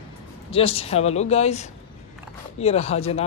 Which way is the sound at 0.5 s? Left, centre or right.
Centre.